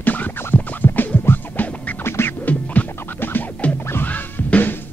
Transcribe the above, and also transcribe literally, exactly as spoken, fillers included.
(no speech)